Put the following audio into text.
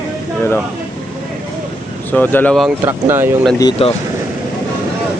Yun o. So dalawang truck na yung nandito.